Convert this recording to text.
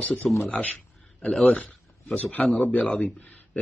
ثم العشر الأواخر. فسبحان ربي العظيم.